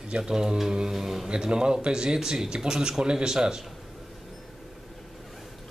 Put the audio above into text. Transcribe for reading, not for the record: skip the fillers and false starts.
Για την ομάδα που παίζει έτσι και πόσο δυσκολεύει εσάς;